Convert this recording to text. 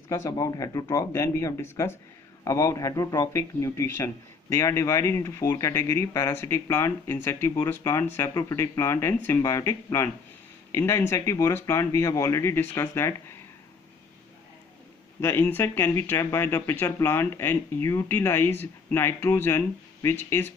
Discuss about heterotroph. Then we have discussed about heterotrophic nutrition. They are divided into four categories: parasitic plant, insectivorous plant, saprophytic plant and symbiotic plant. In the insectivorous plant, we have already discussed that the insect can be trapped by the pitcher plant and utilize nitrogen which is